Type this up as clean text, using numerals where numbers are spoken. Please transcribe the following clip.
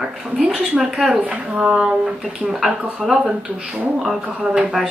Większość markerów o takim alkoholowym tuszu, o alkoholowej bazie.